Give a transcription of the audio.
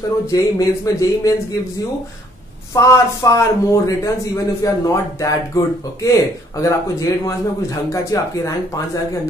करो JEE mains में। JEE Mains gives you far far more returns even if you are not that good. Okay, अगर आपको JEE advance में कुछ ढंग का चाहिए, आपकी रैंक 5000 के अंदर।